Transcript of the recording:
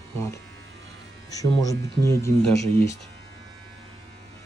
Вот. Еще, может быть, не один даже есть.